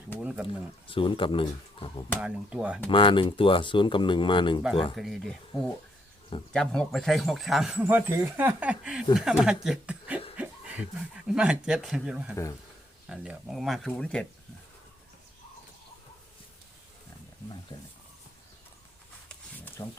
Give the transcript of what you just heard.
0กับ1 0กับ1ครับผม มาหนึ่งตัว มาหนึ่งตัว0กับ1มาหนึ่งตัว บ้านก็ดีดิปูจับหกไปใส่63ว่าถือ มาเจ็ดมาเจ็ดใช่ไหม ครับ อันเดียวมันก็มา07อันเดียวมาเจ็ดสอง